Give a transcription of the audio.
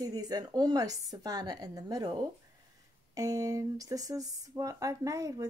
See, there's an almost Sivana in the middle, and this is what I've made with